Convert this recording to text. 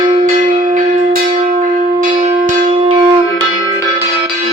(no speech)